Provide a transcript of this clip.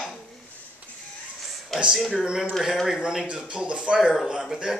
I seem to remember Harry running to pull the fire alarm, but that